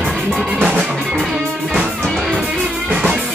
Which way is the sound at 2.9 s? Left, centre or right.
Centre.